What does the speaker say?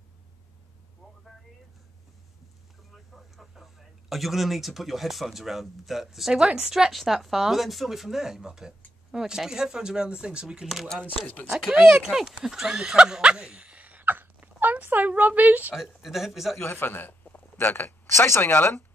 What was that, Ian? Can we put that then? Oh, you're going to need to put your headphones around that. They won't stretch that far. Well, then film it from there, you muppet. Oh, okay. Just put your headphones around the thing so we can hear what Alan says. But Okay. Train the camera on me. I'm so rubbish. Is that your headphone there? Yeah, okay. Say something, Alan.